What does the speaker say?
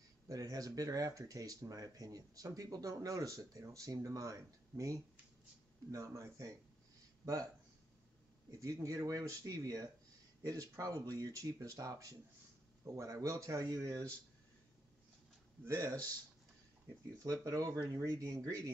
But it has a bitter aftertaste in my opinion. Some people don't notice it. They don't seem to mind. Me, not my thing. But if you can get away with stevia, it is probably your cheapest option. But what I will tell you is this, if you flip it over and you read the ingredients,